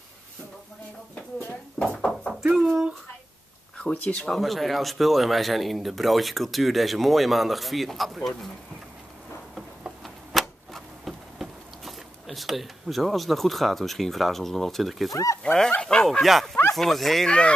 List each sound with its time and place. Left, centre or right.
1.8 s a sound: centre
3.7 s speech: left
4.3 s speech: centre
10.0 s a sound: centre
15.4 s speech: centre
17.3 s speech: centre